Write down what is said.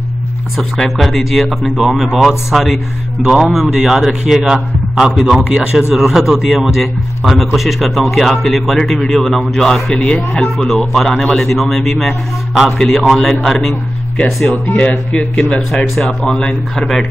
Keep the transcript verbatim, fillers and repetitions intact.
Subscribe कर दीजिए। अपनी दुआओं में, बहुत सारी दुआओं में मुझे याद रखिएगा। आपकी दुआओं की अशद ज़रूरत होती है मुझे और मैं कोशिश करता हूँ कि आपके लिए क्वालिटी वीडियो बनाऊँ जो आपके लिए हेल्पफुल हो। और आने वाले दिनों में भी मैं आपके लिए ऑनलाइन अर्निंग कैसे होती है, कि, किन वेबसाइट से आप ऑनलाइन घर बैठ।